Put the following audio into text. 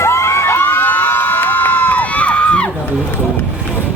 준비 다 되셨죠?